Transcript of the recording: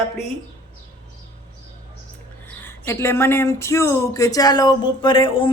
આપણી. એટલે મને એમ થયું કે ચાલો બપોરે.